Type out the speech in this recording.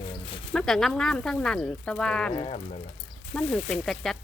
มันก็งามๆทั้งนั้นแต่ว่า งามนั่นล่ะ มันถึงเป็นกระจัด